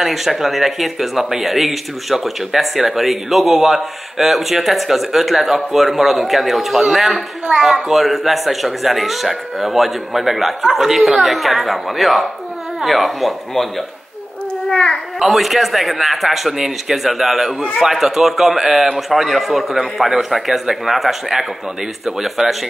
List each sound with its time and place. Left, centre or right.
0.0 s speech: centre
14.7 s a child's voice: centre
15.1 s a man's voice: centre